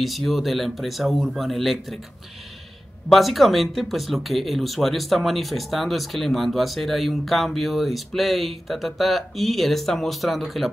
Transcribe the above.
De la empresa Urban Electric. Básicamente, pues lo que el usuario está manifestando es que le mandó a hacer ahí un cambio de display, ta, ta, ta, y él está mostrando que la